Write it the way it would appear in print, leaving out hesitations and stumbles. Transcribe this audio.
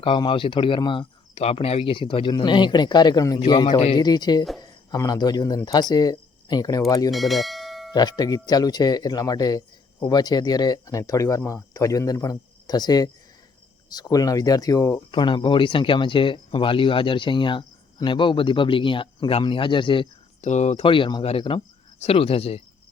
ફરકાવવામાં આવશે થોડી વારમાં. તો આપણે આવી ગયા છીએ ધ્વજવંદન. અહીં કણે કાર્યક્રમની તૈયારી થવા જોવા માટે. જઈ રહી છે. હમણાં ધ્વજવંદન થશે. અહીં કણે વાલીઓને બધા રાષ્ટ્રગીત ચાલુ છે એટલા માટે ઊભા છે અત્યારે, અને થોડી વારમાં ધ્વજવંદન પણ થશે. સ્કૂલના વિદ્યાર્થીઓ પણ બહોળી સંખ્યામાં છે, વાલીઓ હાજર છે અહીંયા અને બહુ બધી પબ્લિક અહીંયા ગામની હાજર છે. તો થોડી વારમાં કાર્યક્રમ શરૂ થશે.